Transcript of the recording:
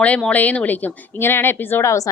മോളെ മോളെ എന്ന് വിളിക്കും. ഇങ്ങനെയാണ് എപ്പിസോഡ് അവസാനം.